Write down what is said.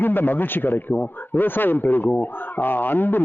மிகுந்த மகிழ்ச்சி கிடைக்கும், விவசாயம் பெருகும், அன்பு.